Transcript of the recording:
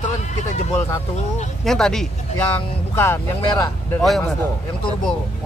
Kebetulan kita jebol satu. Yang tadi? Yang bukan, yang merah dari Oh, yang merah. Yang turbo.